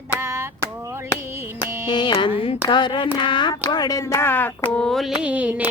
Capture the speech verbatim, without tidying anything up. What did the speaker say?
ખોલીને. હે અંતરના પડદા ખોલીને.